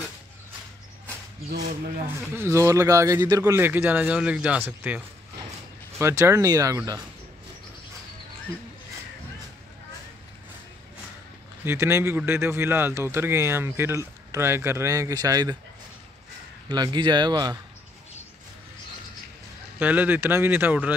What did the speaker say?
जोर लगा के जिधर को लेके जाना चाहो लेके जा सकते हो, पर चढ़ नहीं रहा गुड्डा। जितने भी गुड्डे थे वो फ़िलहाल तो उतर गए हैं। हम फिर ट्राई कर रहे हैं कि शायद लग ही जाए। वाह, पहले तो इतना भी नहीं था उड़ रहा।